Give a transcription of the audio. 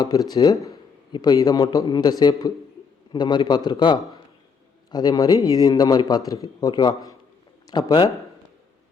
பிரித்து இப்போ இதை மட்டும் இந்த ஷேப்பு இந்த மாதிரி பார்த்துருக்கா, அதே மாதிரி இது இந்த மாதிரி பார்த்துருக்கு. ஓகேவா? அப்போ.